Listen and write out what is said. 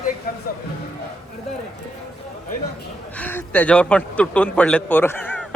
त्याच्यावर पण तुटून पडलेत पोरं.